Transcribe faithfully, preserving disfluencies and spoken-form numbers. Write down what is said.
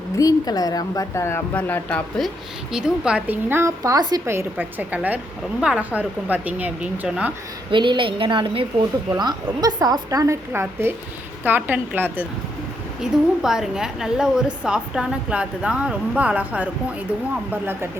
Green colour அம்பர்டா umbrella top. இதுவும் பார்த்தீங்கன்னா பாசிப்பயிறு பச்சை கலர், ரொம்ப அழகாக இருக்கும். பார்த்தீங்க அப்படின்னு சொன்னால் வெளியில் எங்கேனாலுமே போட்டு போகலாம். ரொம்ப சாஃப்டான cloth, cotton cloth. இதுவும் பாருங்கள், நல்ல ஒரு சாஃப்டான கிளாத்து தான், ரொம்ப அழகாக இருக்கும். இதுவும் அம்பர்லா கட்டு.